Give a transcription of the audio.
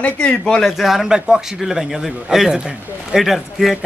অনেকেই বলে যে হারুন ভাই ককশিট হলে ভেঙে যাবো, এই যে দেখেন এটার কি।